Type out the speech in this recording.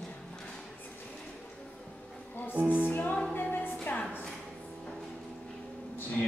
Posición de descanso. Sí.